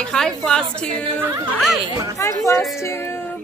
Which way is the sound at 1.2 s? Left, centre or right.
Centre.